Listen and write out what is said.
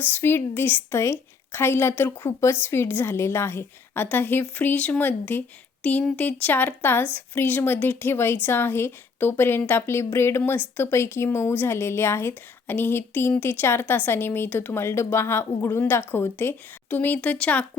Sweet दिसतंय, खायला तर खूपच स्वीट झालेलं आहे. आता हे फ्रीजमध्ये 3 ते 4 तास फ्रीजमध्ये ठेवायचं आहे. तोपर्यंत आपले ब्रेड मस्तपैकी मऊ झालेले आहेत. आणि हे 3 ते 4 तासाने मी इथं तुम्हाला डब्बा हा उघडून दाखवते. तुम्ही इथं चाकू